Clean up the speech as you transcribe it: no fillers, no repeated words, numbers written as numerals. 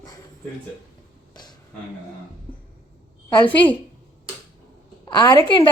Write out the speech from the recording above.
തിരിച്ച് അങ്ങനെ. അൽഫി, ആരൊക്കെ?